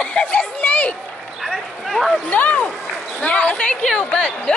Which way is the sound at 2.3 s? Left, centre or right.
Left.